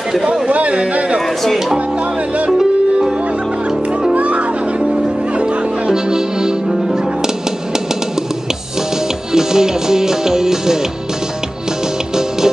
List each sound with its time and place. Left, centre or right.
0.5 s speech: right
4.1 s music: right
5.9 s music: right
9.3 s music: centre